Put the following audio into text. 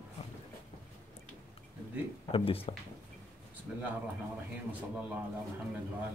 ابدي. ابدي أستاذ. بسم الله الرحمن الرحيم، وصلى الله على محمد وآل.